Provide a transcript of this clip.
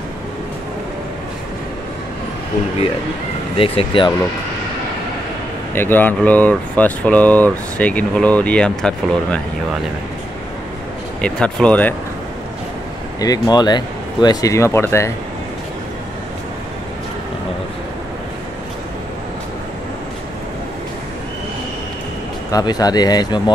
पुल भी है, देख सकते हैं आप लोग। ये ground floor, first floor, second floor, ये हम थर्ड फ्लोर में हैं। ये वाले में ये थर्ड फ्लोर है। ये भी एक मॉल है, कुवैत सिटी में पड़ता है। और काफ़ी सारे हैं इसमें।